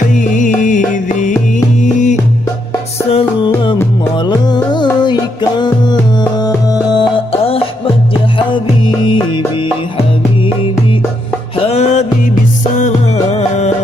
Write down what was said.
Salam alaika Ahmad ya habibi habibi habibi salam.